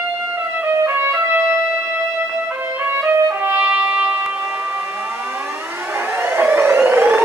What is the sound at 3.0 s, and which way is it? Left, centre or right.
Music, right.